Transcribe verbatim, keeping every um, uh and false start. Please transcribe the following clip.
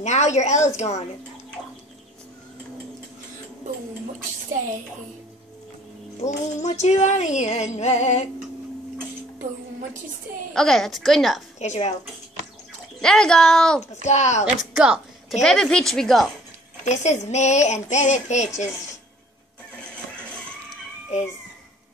Now your L is gone. Boom, what you say? Boom, what you are. Boom, what you say? Okay, that's good enough. Here's your L. There we go. Let's go. Let's go. To Baby Peach we go. This is me and Baby Peach is is.